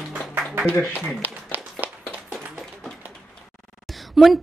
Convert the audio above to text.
ലക്ഷ്മി. മുൻ.